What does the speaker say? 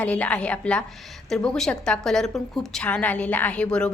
झालेला आहे आपला. तर बघू शकता कलर पण खूप छान आलेला आहे, बरोबर.